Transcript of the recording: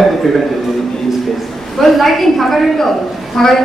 Can be prevented in this case? Well, like in Dhaka Dental, Dhaka.